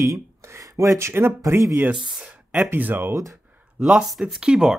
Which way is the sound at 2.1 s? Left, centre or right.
Centre.